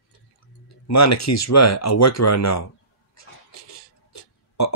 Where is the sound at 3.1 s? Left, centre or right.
Left.